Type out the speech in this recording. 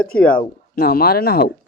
નથી આવું. ના, મારે ના આવું.